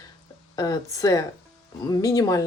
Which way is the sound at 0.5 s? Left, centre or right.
Centre.